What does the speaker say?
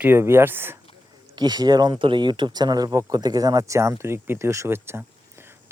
প্রিয় ভিউয়ার্স, কৃষিজার অন্তরে ইউটিউব চ্যানেলের পক্ষ থেকে জানাচ্ছি আন্তরিক প্রীতি ও শুভেচ্ছা।